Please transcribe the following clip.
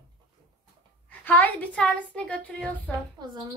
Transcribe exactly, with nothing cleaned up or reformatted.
Hayır, bir tanesini götürüyorsun. O zaman.